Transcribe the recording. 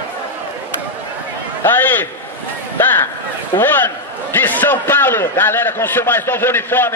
Aí, da One de São Paulo, galera com seu mais novo uniforme.